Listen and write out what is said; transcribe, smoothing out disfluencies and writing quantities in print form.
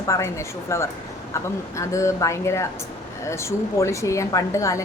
പറയുന്നത് shoe flower. അപ്പം അത് ഭയങ്കര ഷൂ പോളിഷ് ചെയ്യാൻ പണ്ട് കാലം.